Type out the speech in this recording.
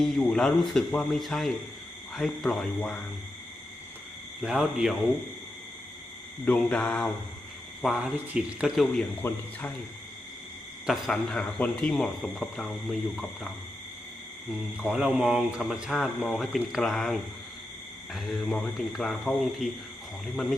อยู่แล้วรู้สึกว่าไม่ใช่ให้ปล่อยวาง แล้วเดี๋ยว ดวงดาว ฟ้าลิขิตก็จะเหวี่ยงคนที่ใช่ ตัดสรรหาคนที่เหมาะสมกับเรามาอยู่กับเรา ขอเรามองธรรมชาติมองให้เป็นกลาง มองให้เป็นกลางเพราะบางทีของที่มันไม่